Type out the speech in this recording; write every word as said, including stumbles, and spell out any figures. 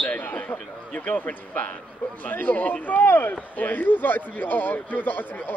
Say anything, 'cause your girlfriend's fat. Like, Yeah. He was like to me, oh, he was like to me, oh.